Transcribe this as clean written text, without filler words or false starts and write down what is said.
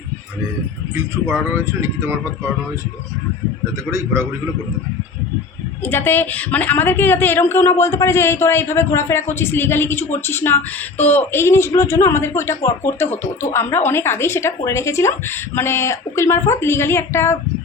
মানে উকিল থ্রু করানো হয়েছিল, লিখিত মারফত করানো হয়েছিল, যাতে করে এই ঘোরাঘুরিগুলো করতে পারে। যাতে মানে আমাদেরকে যাতে এরকম কেউ না বলতে পারে যে এই তোরা এইভাবে ঘোরাফেরা করছিস, লিগালি কিছু করছিস না। তো এই জিনিসগুলোর জন্য আমাদেরকে ওইটা করতে হতো। তো আমরা অনেক আগেই সেটা করে রেখেছিলাম, মানে উকিল মারফত লিগালি একটা।